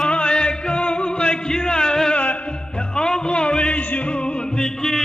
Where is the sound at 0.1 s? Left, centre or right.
Left.